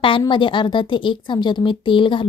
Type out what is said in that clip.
पॅनमध्ये अर्धा ते 1 चमचा तुम्ही तेल घालून.